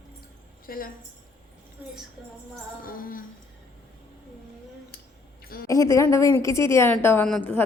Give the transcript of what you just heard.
ഇത് കണ്ടപ്പോൾ എനിക്ക് ചിരിയാണ് കേട്ടോ വന്നത്.